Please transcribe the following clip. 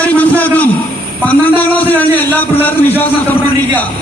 മനസ്സിലാക്കണം, 12-ാം ക്ലാസ് കഴിഞ്ഞ എല്ലാ പിള്ളേർക്കും വിശ്വാസം നഷ്ടപ്പെട്ടുകൊണ്ടിരിക്കുക.